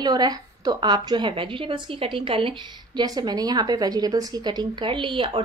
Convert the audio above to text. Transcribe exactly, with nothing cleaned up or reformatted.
हो रहा है तो आप जो है वेजिटेबल्स की कटिंग कर लें। जैसे मैंने यहाँ पे वेजिटेबल्स की कटिंग कर ली है और।